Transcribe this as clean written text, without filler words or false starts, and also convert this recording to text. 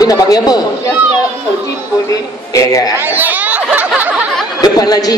Nak panggil apa? Ya, ya. Depan lagi.